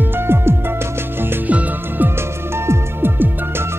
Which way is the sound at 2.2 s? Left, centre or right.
Right.